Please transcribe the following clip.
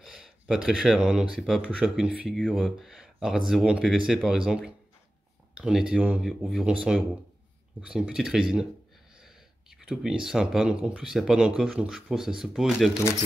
Pas très cher, hein, donc c'est pas plus cher qu'une figure Art Zero en PVC par exemple. On était environ 100 €. Donc c'est une petite résine qui est plutôt sympa. Donc en plus il n'y a pas d'encoche, donc je pense que ça se pose directement sur